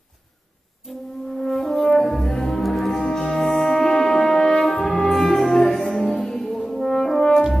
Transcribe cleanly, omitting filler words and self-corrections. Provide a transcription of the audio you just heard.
И когда он проходил через селение, дети дразнили его.